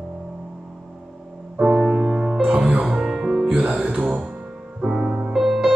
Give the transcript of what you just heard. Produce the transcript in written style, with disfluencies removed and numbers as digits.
朋友越来越多。